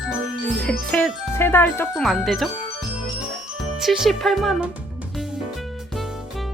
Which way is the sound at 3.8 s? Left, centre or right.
Centre.